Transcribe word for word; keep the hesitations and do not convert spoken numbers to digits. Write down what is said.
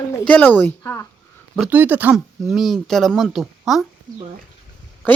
त्याला होय? हा. बरं, तू इथं थांब, मी त्याला म्हणतो. हां. बर.